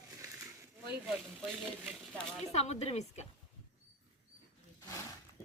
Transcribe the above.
పొయ్యి కోసం పొయ్యి మీద. సముద్రం ఇసుక.